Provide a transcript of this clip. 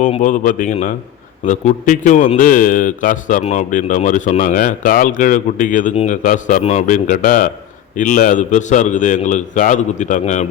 போகும்போது பார்த்திங்கன்னா அந்த குட்டிக்கும் வந்து காசு தரணும் அப்படின்ற மாதிரி சொன்னாங்க. கால் கீழே குட்டிக்கு எதுக்குங்க காசு தரணும் அப்படின்னு கேட்டால், இல்லை அது பெருசாக இருக்குது, எங்களுக்கு காது குத்திட்டாங்க.